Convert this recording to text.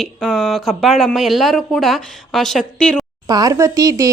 ಕಬ್ಬಾಳಮ್ಮ ಎಲ್ಲರೂ ಕೂಡ ಶಕ್ತಿ ಪಾರ್ವತಿ.